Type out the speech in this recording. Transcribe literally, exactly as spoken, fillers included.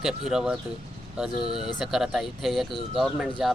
के फिरवत अज ऐसे करत आहे. इथे एक गवर्नमेंट जॉब.